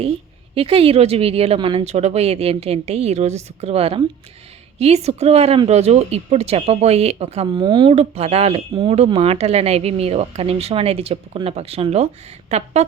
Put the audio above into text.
ఇక ఈరోజు వీడియోలో మనం చూడబోయేది ఏంటంటే, ఈరోజు శుక్రవారం. ఈ శుక్రవారం రోజు ఇప్పుడు చెప్పబోయే ఒక 3 పదాలు, 3 మాటలు అనేవి మీరు ఒక్క నిమిషం అనేది చెప్పుకున్న పక్షంలో తప్ప.